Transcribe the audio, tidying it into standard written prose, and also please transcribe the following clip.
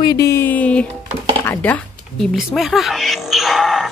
Widih, ada iblis merah.